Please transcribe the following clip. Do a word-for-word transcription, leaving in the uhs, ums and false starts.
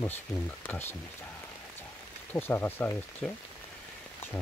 모습인 것 같습니다. 자, 토사가 쌓였죠. 자.